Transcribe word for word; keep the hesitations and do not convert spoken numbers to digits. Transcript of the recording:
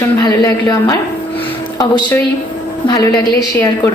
ভালো লাগলো আমার। অবশ্যই ভালো লাগলে শেয়ার করবেন।